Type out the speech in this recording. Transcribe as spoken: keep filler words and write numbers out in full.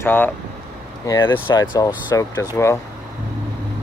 Top. Yeah, this side's all soaked as well.